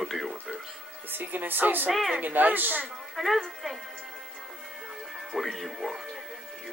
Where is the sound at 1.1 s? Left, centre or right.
Right.